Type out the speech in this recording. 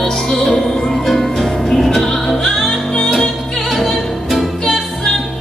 Nada, nada queda en tu casa.